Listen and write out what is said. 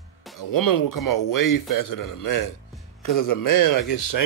A woman will come out way faster than a man. Because as a man, like, it's